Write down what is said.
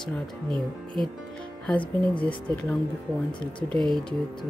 Not new. It has been existed long before until today due to